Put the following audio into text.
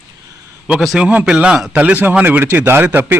ఒక సింహం పిల్ల తల్లి సింహాన్ని విడిచి దారి తప్పి